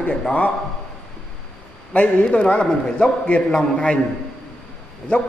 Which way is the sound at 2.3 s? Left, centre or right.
Left.